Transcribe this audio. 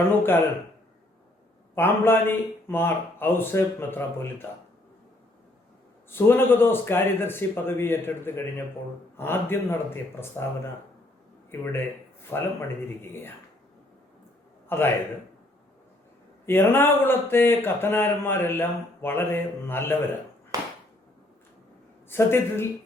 കണ്ണൂക്കാരൻ പാംപ്ലാനി മാർ ഔസേപ്പ് മെത്രാപ്പൊലിത്ത സൂനഹദോസ് കാര്യദർശി പദവി ഏറ്റെടുത്ത് കഴിഞ്ഞപ്പോൾ ആദ്യം നടത്തിയ പ്രസ്താവന ഇവിടെ ഫലം അണിഞ്ഞിരിക്കുകയാണ്. അതായത്, എറണാകുളത്തെ കത്തനാരന്മാരെല്ലാം വളരെ നല്ലവരാണ്. സത്യത്തിൽ